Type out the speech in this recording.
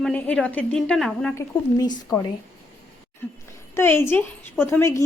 মানে এই রথের দিনটা না ওনাকে খুব মিস করে। তো এই যে প্রথমে।